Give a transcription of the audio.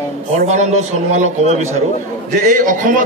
সৰ্বানন্দ সোণোৱালক ক'ব বিচাৰোঁ যে এই অসমত।